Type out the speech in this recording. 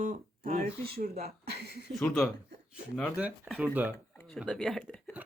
Tarifi şurada. Şurada. Nerede? Şurada. Şurada bir yerde.